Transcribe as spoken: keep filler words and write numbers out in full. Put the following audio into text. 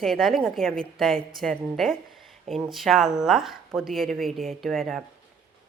ചെയ്താൽ നിങ്ങൾക്ക് ഞാൻ വിത്ത് അയച്ചു തരുന്നുണ്ട്. ഇൻഷാ അല്ലാ പുതിയൊരു വീഡിയോ ആയിട്ട് വരാം.